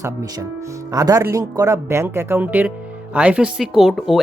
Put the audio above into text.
Submission. আধার link করা bank অ্যাকাউন্টের IFSC code ও